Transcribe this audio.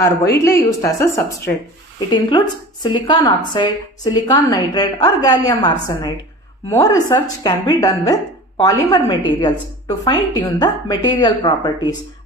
Are widely used as a substrate. It includes silicon oxide, silicon nitride or gallium arsenide. More research can be done with polymer materials to fine-tune the material properties.